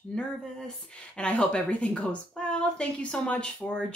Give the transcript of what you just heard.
nervous, and I hope everything goes well. Thank you so much for